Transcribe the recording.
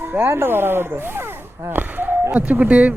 വേണ്ട പറ അവിടുത്തെ. ആ അച്ചുക്കുട്ടിയെയും.